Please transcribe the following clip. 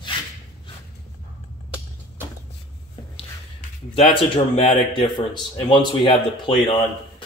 That's a dramatic difference. And once we have the plate on,